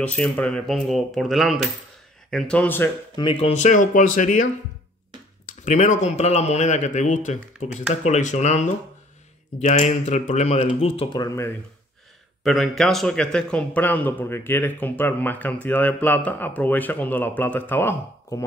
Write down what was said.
Yo siempre me pongo por delante. Entonces, mi consejo, ¿cuál sería? Primero, comprar la moneda que te guste, porque si estás coleccionando, ya entra el problema del gusto por el medio. Pero en caso de que estés comprando porque quieres comprar más cantidad de plata, aprovecha cuando la plata está abajo, como